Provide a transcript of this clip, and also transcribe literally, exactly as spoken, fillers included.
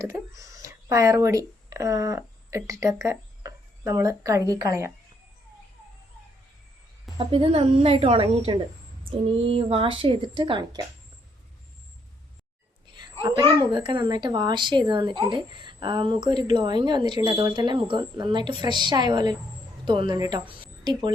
ഇത് പയറുപൊടി ഇട്ടിട്ടൊക്കെ നമ്മൾ കഴുകിക്കളയാം. അപ്പോൾ ഇത് നന്നായിട്ട് ഉണങ്ങിയിട്ടുണ്ട്. ഇനി വാഷ് ചെയ്തിട്ട് കാണിക്കാം. അപ്പം ഞാൻ മുഖമൊക്കെ നന്നായിട്ട് വാഷ് ചെയ്ത് വന്നിട്ടുണ്ട്. മുഖം ഒരു ഗ്ലോയിങ് വന്നിട്ടുണ്ട്. അതുപോലെ തന്നെ മുഖം നന്നായിട്ട് ഫ്രഷ് ആയ പോലെ തോന്നുന്നുണ്ട് കേട്ടോ. അടിപൊളി.